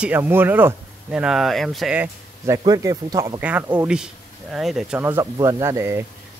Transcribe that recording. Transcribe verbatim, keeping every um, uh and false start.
Chị nào mua nữa rồi, nên là em sẽ giải quyết cái Phú Thọ và cái hát ô đi. Đấy, để cho nó rộng vườn ra để.